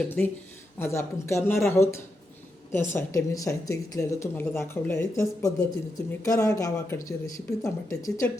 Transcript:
चटणी आज आपण करणार आहोत. त्यासाठी मी साहित्य घेतलेलं तुम्हाला दाखवलं आहे. त्याच पद्धतीने तुम्ही करा गावाकडची रेसिपी टमाट्याची चटणी.